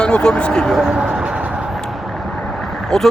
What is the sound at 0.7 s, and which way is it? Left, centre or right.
Speech, centre.